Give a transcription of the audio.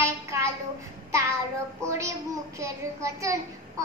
কালো, তার উপরে মুখের গঠন।